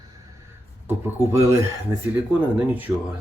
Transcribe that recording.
Купили не силіконові, але нічого.